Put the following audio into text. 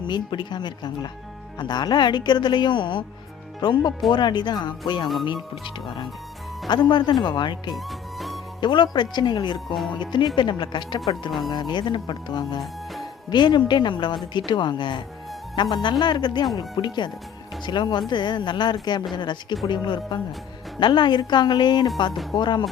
மீன் பிடிக்காமல் இருக்காங்களா? அந்த அலை அடிக்கிறதுலையும் ரொம்ப போராடி தான் போய் அவங்க மீன் பிடிச்சிட்டு வராங்க. அது மாதிரி தான் நம்ம வாழ்க்கை. எவ்வளோ பிரச்சனைகள் இருக்கும், எத்தனையோ பேர் நம்மளை கஷ்டப்படுத்துவாங்க, வேதனைப்படுத்துவாங்க, வேணும்ட்டே நம்மளை வந்து திட்டுவாங்க. நம்ம நல்லா இருக்கிறதே அவங்களுக்கு பிடிக்காது. சிலவங்க வந்து நல்லா இருக்கேன் அப்படின்னு சொல்லி ரசிக்கக்கூடியவங்களும் இருப்பாங்க. நல்லா இருக்காங்களேன்னு பார்த்து போகாம.